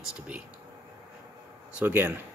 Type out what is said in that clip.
To be. So again,